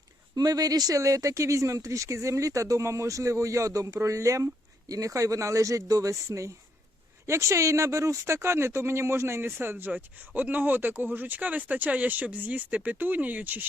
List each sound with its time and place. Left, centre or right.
0.3 s speech: right